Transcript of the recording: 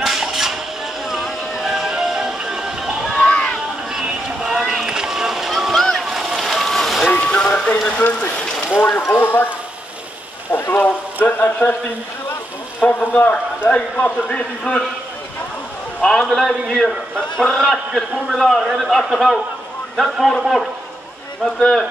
Race nummer 21, een mooie volle bak. Oftewel de F16 van vandaag, de eigen klasse 14 plus. Aan de leiding hier met prachtige sprongen daar in het achterveld, net voor de bocht. Met de